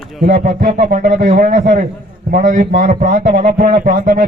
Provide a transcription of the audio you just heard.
ఇలా ప్రతి ఒక్క మండలంలో ఎవరైనా సరే మన ప్రాంతం అలంపురం ప్రాంతమే.